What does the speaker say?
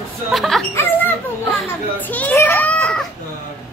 I love one of.